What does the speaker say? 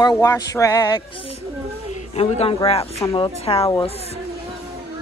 More wash racks. And we're gonna grab some little towels.